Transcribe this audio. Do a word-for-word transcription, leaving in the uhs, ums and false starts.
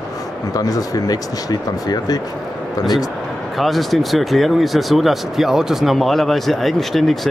Und dann ist es für den nächsten Schritt dann fertig. Der Also K-System zur Erklärung ist ja so, dass die Autos normalerweise eigenständig